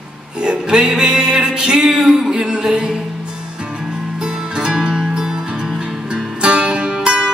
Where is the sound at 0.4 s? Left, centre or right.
Centre.